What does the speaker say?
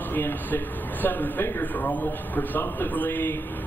In 6, 7 figures are almost presumptively